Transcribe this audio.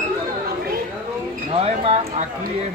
No, Emma, aquí es.